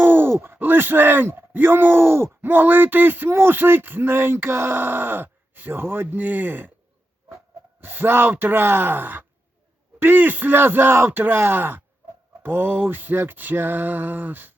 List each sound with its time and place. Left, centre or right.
0.0 s speech: right
7.8 s speech: right